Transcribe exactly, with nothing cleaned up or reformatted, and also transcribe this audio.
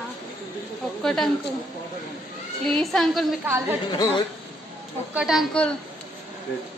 ఒక్కటి uncle, please uncle, మీ కాలు పట్టుకుంటా. ఒక్కటి అంకుల్.